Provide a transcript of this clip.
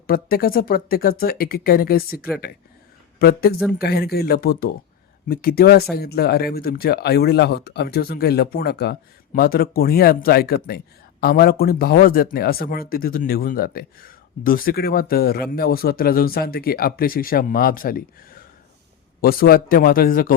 प्रत्येकाचं प्रत्येकाचं एक एक काही ना काही सिक्रेट आहे. प्रत्येकजण काही ना काही लपवतो. मी किती वेळा सांगितलं, अरे आम्ही तुमचे आईवडील आहोत, आमच्यापासून काही लपवू नका. मात्र कोणीही आमचं ऐकत नाही, आम्हाला कोणी भावच देत नाही, असं म्हणत ती तिथून निघून जाते. दुसरीकडे मात्र रम्या वसुआत्याला जाऊन सांगते की आपली शिक्षा माफ झाली. वसुआत्या मात्र तिचं.